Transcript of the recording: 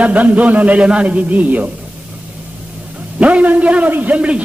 Abbandono nelle mani di Dio. Noi manchiamo di semplicità.